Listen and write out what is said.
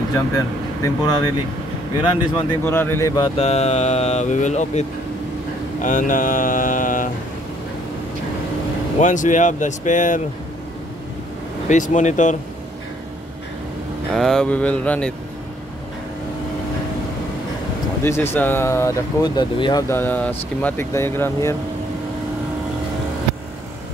Jumper temporarily. We run this one temporarily, but we will off it, and once we have the spare phase monitor, we will run it. This is the code that we have, the schematic diagram here.